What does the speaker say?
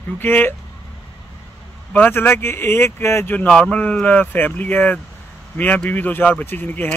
क्योंकि पता चला कि एक जो नॉर्मल फैमिली है, मियाँ बीवी दो चार बच्चे जिनके हैं।